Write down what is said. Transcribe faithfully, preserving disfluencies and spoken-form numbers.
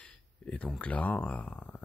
Et donc là,